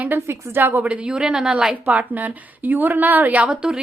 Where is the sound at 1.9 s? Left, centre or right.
Right.